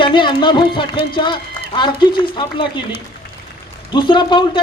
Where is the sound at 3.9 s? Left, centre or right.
Centre.